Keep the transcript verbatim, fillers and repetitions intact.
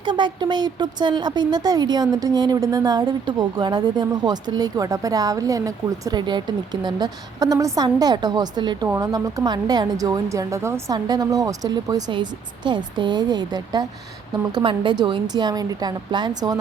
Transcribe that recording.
Welcome back to my YouTube channel. അപ്പോൾ ഇന്നത്തെ video വന്നിട്ട് ഞാൻ ഇവിടുന്ന് നാട് വിട്ട് പോകുകയാണ്. അതായത് നമ്മൾ ഹോസ്റ്റലിലേക്ക് പോകട്ടോ. അപ്പോൾ രാവിലെ തന്നെ കുളിച്ച് റെഡിയായിട്ട് നിൽക്കുന്നുണ്ട്. അപ്പോൾ നമ്മൾ സൺഡേ ആട്ടോ ഹോസ്റ്റലിലോട്ട് പോകണം. നമുക്ക് മൺഡേ ആണ് ജോയിൻ ചെയ്യേണ്ടത്. അപ്പോൾ സൺഡേ നമ്മൾ ഹോസ്റ്റലിൽ പോയി സ്റ്റേ സ്റ്റേ ചെയ്തിട്ട് നമുക്ക് മൺഡേ ജോയിൻ ചെയ്യാൻ വേണ്ടിയിട്ടാണ് പ്ലാൻ. സോ.